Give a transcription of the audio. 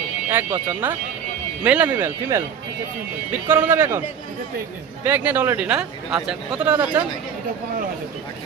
1 বছর না? মেল না female? Female. Bit করানো যাবে এখন? প্রেগনেন্ট অলরেডি না? আচ্ছা, কত টাকা যাচ্ছেন? এটা 15,000।